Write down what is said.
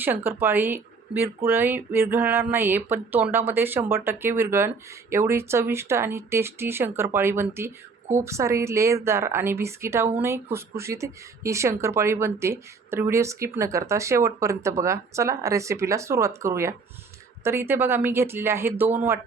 शंकरपाळी बिलकुलही विरघळणार नाही आहे, पण तोंडामध्ये 100% विरघळण एवढी चविष्ट आणि टेस्टी शंकरपाळी बनती. खूप सारी लेरदार आणि बिस्किटाहूनही खुसखुशीत ही शंकरपाळी बनते. तर व्हिडिओ स्किप न करता शेवटपर्यंत बघा. चला रेसिपीला सुरुवात करूया. तर इथे बघा, मी घेतलेले आहे 2 वाटी.